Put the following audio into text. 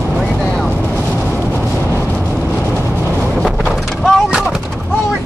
Bring it down. Oh, holy.